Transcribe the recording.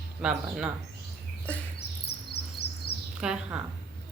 बाबांना काय? हां.